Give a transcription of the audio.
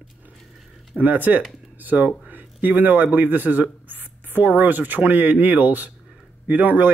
And that's it. So even though I believe this is 4 rows of 28 needles, you don't really